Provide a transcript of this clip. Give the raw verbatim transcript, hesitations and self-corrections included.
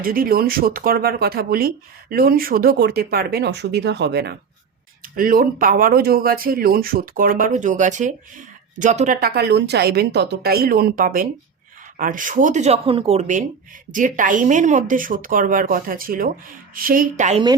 যদি লোন শোধ করবার কথা বলি, লোন শোধও করতে পারবেন, অসুবিধা হবে না। লোন পাওয়ারও যোগ আছে, লোন শোধ করবারও যোগ আছে। যতটা টাকা লোন চাইবেন ততটাই লোন পাবেন। আর শোধ যখন করবেন, যে টাইমের মধ্যে শোধ করবার কথা ছিল সেই টাইমের।